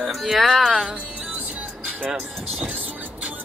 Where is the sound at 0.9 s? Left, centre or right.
Centre.